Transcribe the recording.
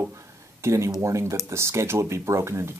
get any warning that the schedule would be broken into